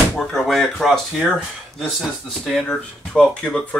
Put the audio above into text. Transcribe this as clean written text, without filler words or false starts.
Work our way across here. This is the standard 12 cubic foot.